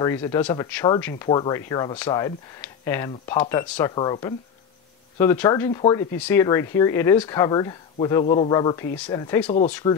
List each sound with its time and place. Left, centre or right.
0.0 s speech: centre